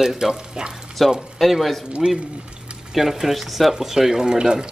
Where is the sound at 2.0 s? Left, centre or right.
Right.